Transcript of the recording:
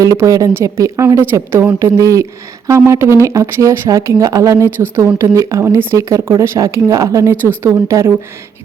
వెళ్ళిపోయాడని చెప్పి ఆవిడ చెప్తూ ఉంటుంది. ఆ మాట విని అక్షయ షాకింగ్గా అలానే చూస్తూ ఉంటుంది. అవని శ్రీకర్ కూడా షాకింగ్గా అలానే చూస్తూ ఉంటారు.